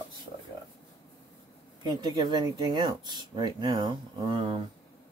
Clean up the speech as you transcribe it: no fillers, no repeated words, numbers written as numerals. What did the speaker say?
So I got. Can't think of anything else right now.